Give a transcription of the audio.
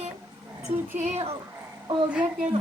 Türkiye'ye alacak yani.